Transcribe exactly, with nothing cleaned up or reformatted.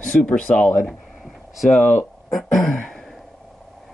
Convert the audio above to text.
Super solid. So.